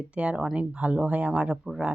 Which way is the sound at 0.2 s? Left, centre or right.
Centre.